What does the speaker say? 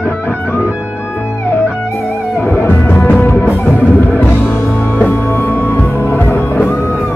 (no speech)